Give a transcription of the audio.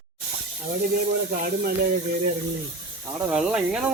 അവിടെ ഇതേപോലെ കാടും മലയൊക്കെ കയറി ഇറങ്ങി. അവിടെ വെള്ളം ഇങ്ങനെ.